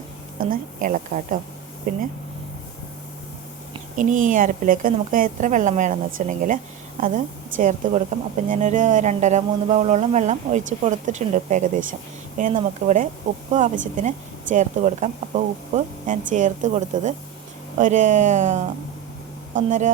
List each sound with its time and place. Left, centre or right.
0.3 s speech: right
3.9 s speech: right